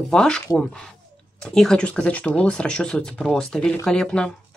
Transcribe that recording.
Вашку. И хочу сказать, что волосы расчесываются просто великолепно.